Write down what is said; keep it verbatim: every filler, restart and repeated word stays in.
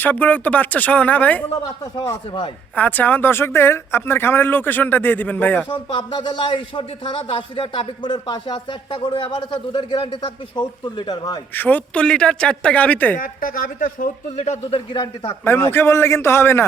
সবগুলো তো বাচ্চা সহ না ভাই? সবগুলো বাচ্চা সহ আছে ভাই। আচ্ছা, আমার দর্শকদের আপনার খামারের লোকেশনটা দিয়ে দিবেন ভাইয়া। লোকেশন পাবনা জেলা, ঈশ্বরদী থানা, দাশুড়িয়া ট্রাফিক মোড়ের পাশে আছে। একটা গরু এভারেজে দুধের গ্যারান্টি থাকবে সত্তর লিটার ভাই। সত্তর লিটার চারটা গাভিতে? একটা গাভিতে সত্তর লিটার দুধের গ্যারান্টি থাকবে। ভাই, মুখে বললে কিন্তু হবে না।